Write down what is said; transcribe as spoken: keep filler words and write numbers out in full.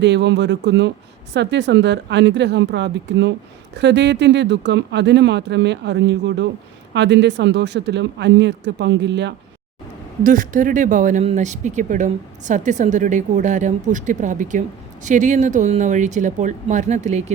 ദൈവം വെറുക്കുന്നു, സത്യസന്ധർ അനുഗ്രഹം പ്രാപിക്കുന്നു. ഹൃദയത്തിന്റെ ദുഃഖം അതിനു മാത്രമേ അറിഞ്ഞുകൂടൂ, അതിന്റെ സന്തോഷത്തിലും അന്യർക്ക് പങ്കില്ല. ദുഷ്ടരുടെ ഭവനം നശിപ്പിക്കപ്പെടും, സത്യസന്ധരുടെ കൂടാരം പുഷ്ടി പ്രാപിക്കും. ശരിയെന്നു തോന്നുന്ന വഴി ചിലപ്പോൾ മരണത്തിലേക്ക്.